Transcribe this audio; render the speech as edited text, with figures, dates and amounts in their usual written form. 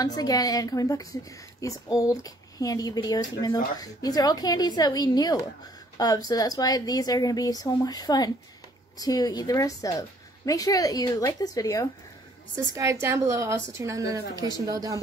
Once again, and coming back to these old candy videos, even though these are all candies that we knew of, so that's why these are going to be so much fun to eat the rest of. Make sure that you like this video. Subscribe down below. Also turn on the notification bell down below.